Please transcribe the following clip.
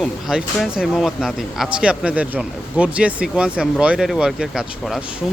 Hi friends, আমি মোহাম্মদ নাদিম। আজকে আপনাদের জন্য gorgeous sequence embroidery ওয়ার্কের কাজ করা।